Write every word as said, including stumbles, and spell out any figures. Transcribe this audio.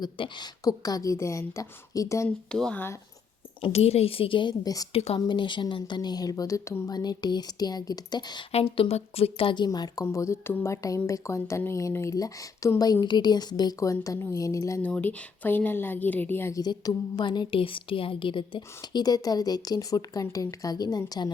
ಕುಕ್ಕಾಗಿದೆ ಅಂತ. ಇದಂತೂ ಆ ಗೀ ರೈಸಿಗೆ ಬೆಸ್ಟ್ ಕಾಂಬಿನೇಷನ್ ಅಂತಲೇ ಹೇಳ್ಬೋದು. ತುಂಬಾ ಟೇಸ್ಟಿಯಾಗಿರುತ್ತೆ ಆ್ಯಂಡ್ ತುಂಬ ಕ್ವಿಕ್ಕಾಗಿ ಮಾಡ್ಕೊಬೋದು. ತುಂಬ ಟೈಮ್ ಬೇಕು ಅಂತಲೂ ಏನೂ ಇಲ್ಲ, ತುಂಬ ಇಂಗ್ರೀಡಿಯೆಂಟ್ಸ್ ಬೇಕು ಅಂತಲೂ ಏನಿಲ್ಲ. ನೋಡಿ, ಫೈನಲ್ಲಾಗಿ ರೆಡಿಯಾಗಿದೆ. ತುಂಬಾ ಟೇಸ್ಟಿಯಾಗಿರುತ್ತೆ. ಇದೇ ಥರದ ಹೆಚ್ಚಿನ ಫುಡ್ ಕಂಟೆಂಟ್ಗಾಗಿ ನನ್ನ ಚಾನಲ್.